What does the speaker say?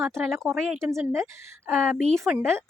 മാത്രമല്ല കുറേ ഐറ്റംസ് ഉണ്ട്. ബീഫുണ്ട്.